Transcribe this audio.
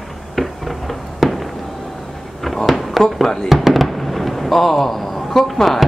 Oh, guck mal, Leni. Oh, guck mal.